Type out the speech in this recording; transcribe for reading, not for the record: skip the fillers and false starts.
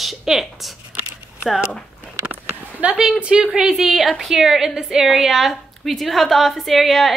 it. So nothing too crazy up here in this area. We do have the office area.